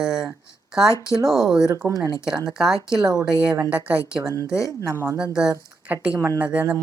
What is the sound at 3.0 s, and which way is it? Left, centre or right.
A woman's voice, right.